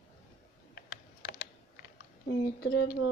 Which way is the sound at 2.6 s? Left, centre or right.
Left.